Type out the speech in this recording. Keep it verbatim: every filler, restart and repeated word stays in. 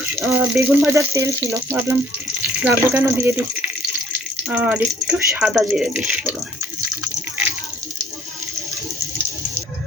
বেগুন ভাজার তেল ছিল, ভাবলাম রাখবো কেন, দিয়ে দিই। আর একটু সাদা জিরে দিই ফোড়ন।